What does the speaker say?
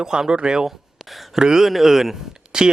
ความรวดเร็ว หรืออื่นๆ ที่